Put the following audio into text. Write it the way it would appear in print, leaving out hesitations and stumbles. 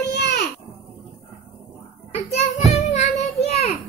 है। अच्छा।